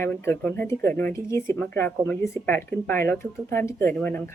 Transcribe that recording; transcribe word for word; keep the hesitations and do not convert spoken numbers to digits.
วันเกิดของท่านที่เกิดในวันที่ ยี่สิบ มกราคมอายุ สิบแปด ขึ้นไป แล้วทุกๆท่านที่เกิดในวันอังคาร